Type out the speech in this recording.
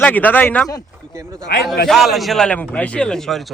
કેટલા કીધા હતા ઇનામ? હા, લસેલા લે, હું ભૂલી ગયો. સોરી.